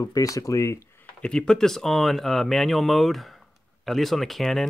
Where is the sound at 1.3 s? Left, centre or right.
Centre.